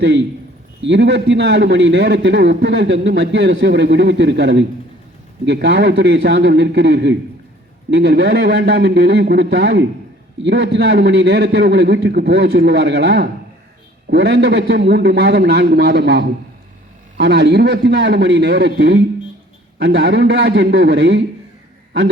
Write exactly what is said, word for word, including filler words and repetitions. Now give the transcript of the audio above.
இருபத்தி நாலு மணி நேரத்தில் ஒப்புதல் தந்து மத்திய அரசு அவரை விடுவித்திருக்கிறது. இங்கே காவல்துறையை சார்ந்து நிற்கிறீர்கள். நீங்கள் வேலை வேண்டாம் என்று எழுதி கொடுத்தால் இருபத்தி நாலு மணி நேரத்தில் உங்களை வீட்டுக்கு போக சொல்லுவார்களா? குறைந்தபட்சம் மூன்று மாதம் நான்கு மாதம் ஆகும். ஆனால் இருபத்தி நாலு மணி நேரத்தில் அந்த அருண்ராஜ் என்பவரை.